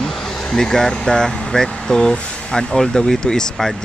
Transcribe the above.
Legarda, Recto, and all the way to España.